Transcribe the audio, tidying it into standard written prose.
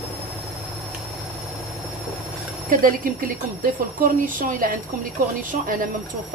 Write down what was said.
كذلك يمكن لكم تضيفوا ال cornichons الا عندكم les cornichons، أنا ما متوفر.